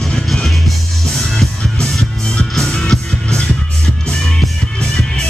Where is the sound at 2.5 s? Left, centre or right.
Centre.